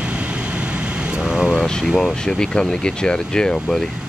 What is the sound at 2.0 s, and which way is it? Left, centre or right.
Speech, centre.